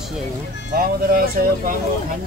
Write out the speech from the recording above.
광어들 하세요. 광어.